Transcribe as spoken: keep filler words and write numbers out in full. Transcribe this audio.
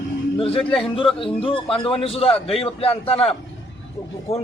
मिरजेतल्या हिंदू हिंदू बांधवांनी सुद्धा गाई आपल्या आणताना कोण.